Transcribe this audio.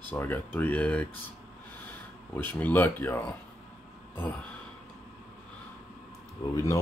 So I got 3 eggs. Wish me luck, y'all. Well, we know.